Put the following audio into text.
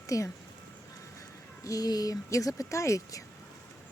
І їх запитають.